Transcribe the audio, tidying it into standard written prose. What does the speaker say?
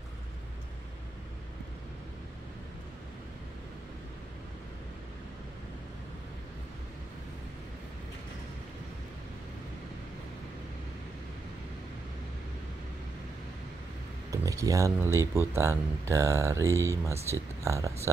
Demikian liputan dari Masjid Ar-Rasyad.